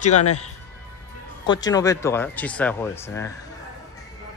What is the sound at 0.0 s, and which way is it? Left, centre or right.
Speech, left.